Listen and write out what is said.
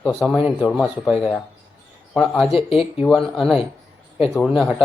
તો સમયની ધૂળમાં છુપાઈ ગયા. પણ આજે એક યુવાન અનય એ ધૂળને હટાવી.